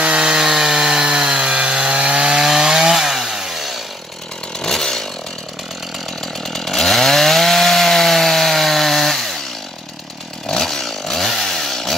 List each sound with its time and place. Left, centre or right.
0.0 s chainsaw: centre
4.6 s chainsaw: centre
6.2 s chainsaw: centre
10.5 s chainsaw: centre